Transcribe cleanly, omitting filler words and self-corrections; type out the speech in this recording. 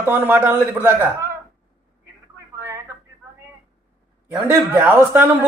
అని మాట అనలేదు ఇప్పుడు దాకా. ఏమండి, దేవస్థానం.